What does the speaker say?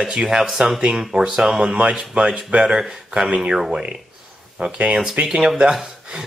You have something or someone much, much better coming your way. Okay, and speaking of that,